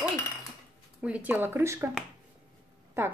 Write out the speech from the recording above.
Ой, улетела крышка. Так,